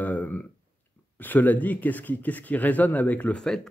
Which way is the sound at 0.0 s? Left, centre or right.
Left.